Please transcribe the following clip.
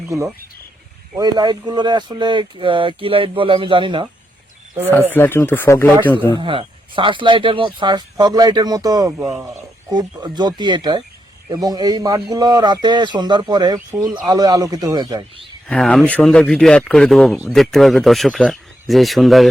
গুলো, ওই লাইটগুলোরে আসলে কি লাইট বলে আমি জানি না, তবে সার্চ লাইটের মতো, ফগ লাইটের মতো। হ্যাঁ, সার্চ লাইটের মতো, ফগ লাইটের মতো খুব জ্যোতি এটাই। এবং এই মাঠগুলো রাতে সন্ধ্যার পরে ফুল আলোয় আলোকিত হয়ে যায়। হ্যাঁ, আমি সন্ধ্যার ভিডিও অ্যাড করে দেবো, দেখতে পারবে দর্শকরা যে সন্ধ্যার।